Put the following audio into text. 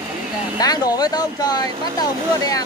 Đang đổ bê tông, trời bắt đầu mưa đèn.